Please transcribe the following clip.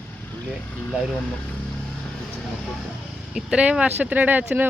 പുള്ളി എല്ലാവരും ഒന്ന് ഇത്രയും വർഷത്തിനിടെ അച്ഛന്.